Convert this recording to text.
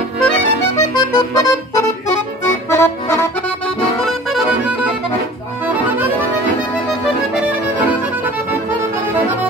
(no speech)